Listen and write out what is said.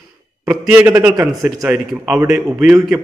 പ്രത്യേകതകൾക്കനുസരിച്ചായിരിക്കും അവിടെ ഉപയോഗിക്കപ്പെടുന്ന.